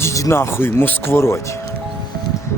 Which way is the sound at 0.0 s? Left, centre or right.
Left.